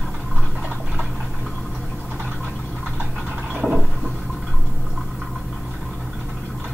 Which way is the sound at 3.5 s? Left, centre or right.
Centre.